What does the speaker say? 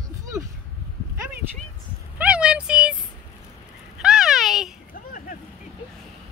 Floof. Emmy treats. Hi, Whimsies. Hi. Come on, Emmy.